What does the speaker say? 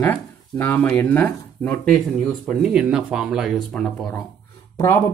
நாம் என்ன notation use பண்ணி என்ன ஃபார்முலா யூஸ் பண்ண போகிறோம்?